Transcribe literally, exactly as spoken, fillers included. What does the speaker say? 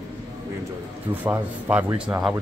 We enjoyed it. Through five five weeks now, how would